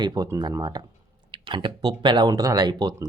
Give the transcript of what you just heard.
అయిపోతుంది అనమాట. అంటే పప్పు ఎలా ఉంటుందో అలా అయిపోతుంది.